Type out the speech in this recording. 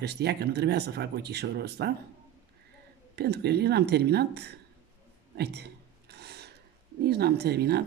Că știa că nu trebuia să fac ochișorul ăsta, pentru că eu nici n-am terminat. Uite, nici n-am terminat.